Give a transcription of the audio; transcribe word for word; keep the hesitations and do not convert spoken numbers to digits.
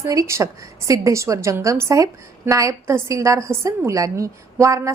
निरीक्षक सिद्धेश्वर जंगम साहेब, नायब तहसीलदार हसन मुलानी, वारणा.